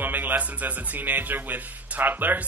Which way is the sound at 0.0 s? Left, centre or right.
Right.